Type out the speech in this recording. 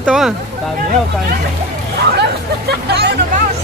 Va. Está miedo, está.